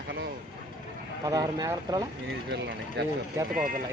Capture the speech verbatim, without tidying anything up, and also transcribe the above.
పదహారు మేకల పిల్లల ఎనిమిది పిల్లలు ఉన్నాయి. జతకు ఒక పిల్ల.